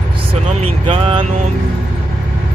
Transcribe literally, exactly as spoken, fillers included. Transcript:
Se eu não me engano,